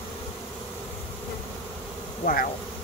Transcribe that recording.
Wow.